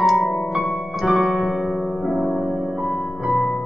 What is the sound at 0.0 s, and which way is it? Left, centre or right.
Keyboard, centre.